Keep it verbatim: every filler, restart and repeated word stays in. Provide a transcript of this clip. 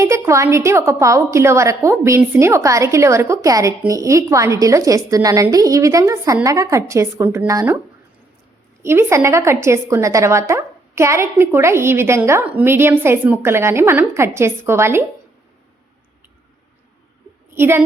అయితే క్వాంటిటీ ఒక పావు కిలో వరకు బీన్స్ని, ఒక అర కిలో వరకు క్యారెట్ని ఈ క్వాంటిటీలో చేస్తున్నానండి. ఈ విధంగా సన్నగా కట్ చేసుకుంటున్నాను. ఇవి సన్నగా కట్ చేసుకున్న తర్వాత క్యారెట్ని కూడా ఈ విధంగా మీడియం సైజ్ ముక్కలుగానే మనం కట్ చేసుకోవాలి. ఇదంతా.